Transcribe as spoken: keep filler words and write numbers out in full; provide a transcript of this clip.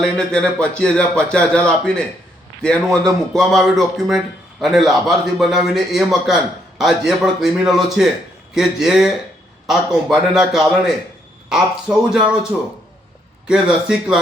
લઈને તેને પચીસ હજાર પચાસ હજાર આપીને તેનું અંદર મૂકવામાં આવે ડોક્યુમેન્ટ અને લાભાર્થી બનાવીને એ મકાન આ જે પણ ક્રિમિનલો છે કે જે આ કૌભાંડના કારણે આપ સૌ જાણો છો કે રસિક.